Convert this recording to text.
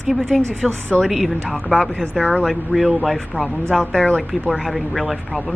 Scheme of things, it feels silly to even talk about because there are like real life problems out there. Like people are having real life problems.